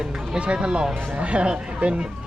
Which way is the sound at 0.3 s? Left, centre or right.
Right.